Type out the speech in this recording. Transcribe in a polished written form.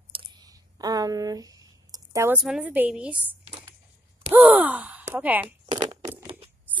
That was one of the babies. Okay.